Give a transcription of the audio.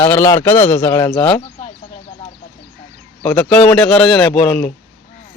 सागर लाडकाच असेल सगळ्यांचा, हा? मग काय, सगळ्याचा लाडकाच आहे सागर. फक्त कळवंड्या करायच्या नाही पोरांनो.